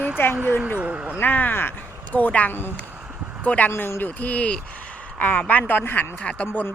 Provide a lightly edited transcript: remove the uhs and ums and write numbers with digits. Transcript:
นี่แจงยืนอยู่หน้าโกดัง โกดังหนึ่งอยู่ที่ บ้านดอนหันค่ะตำบล